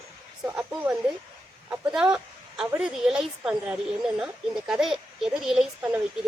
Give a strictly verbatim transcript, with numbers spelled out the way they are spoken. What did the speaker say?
So அப்போது வந்து அப்போ தான் அவர் ரியலைஸ் பண்ணுறாரு. என்னென்னா, இந்த கதை எதை ரியலைஸ் பண்ண வைக்குது?